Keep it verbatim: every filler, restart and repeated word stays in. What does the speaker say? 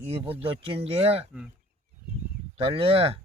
ఈ పొద్దు వచ్చింది తల్లి.